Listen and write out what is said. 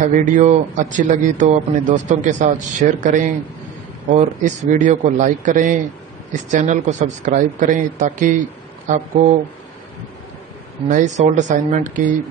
Video अच्छी लगी तो अपने दोस्तों के साथ शेयर करें और इस वीडियो को लाइक करें, इस चैनल को सब्सक्राइब करें ताकि आपको नए सोल्ड असाइनमेंट की।